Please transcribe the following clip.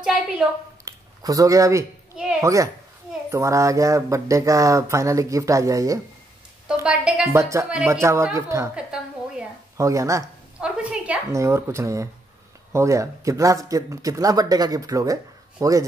चाय P low. खुश हो गया अभी? हो गया? Yes. तुम्हारा आ गया बर्थडे का फाइनली गिफ्ट आ गया ये। तो बर्थडे का बचा हुआ गिफ्ट हाँ खत्म हो गया। हो गया ना? और कुछ है क्या? नहीं, और कुछ नहीं है, हो गया। कितना बर्थडे का गिफ्ट लोगे? हो गया।